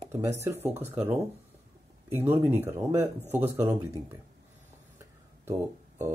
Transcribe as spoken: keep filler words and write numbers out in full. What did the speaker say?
तो मैं सिर्फ फोकस कर रहा हूँ, इग्नोर भी नहीं कर रहा हूँ, मैं फोकस कर रहा हूँ ब्रीदिंग पे। तो।